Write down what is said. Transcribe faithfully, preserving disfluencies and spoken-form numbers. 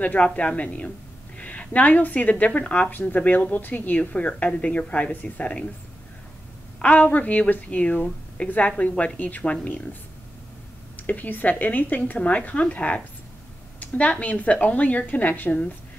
The drop-down menu. Now you'll see the different options available to you for your editing your privacy settings. I'll review with you exactly what each one means. If you set anything to My Contacts, that means that only your connections